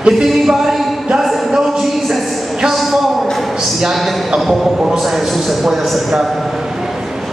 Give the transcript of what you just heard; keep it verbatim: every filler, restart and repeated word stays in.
If anybody doesn't know Jesus, come forward. Si alguien tampoco conoce a Jesús, se puede acercar.